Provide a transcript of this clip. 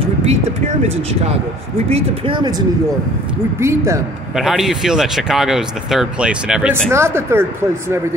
We beat the pyramids in Chicago. We beat the pyramids in New York. We beat them. But how do you feel that Chicago is the third place in everything? But it's not the third place in everything.